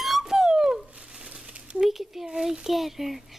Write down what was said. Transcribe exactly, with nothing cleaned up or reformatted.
We can barely get her.